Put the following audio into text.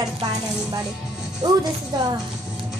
To find everybody. Ooh, this is a.